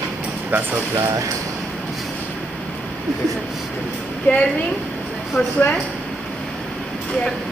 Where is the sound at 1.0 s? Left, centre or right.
Right.